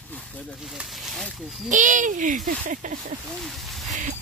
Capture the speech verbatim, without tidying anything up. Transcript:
Después decir, ay, que sí. Y...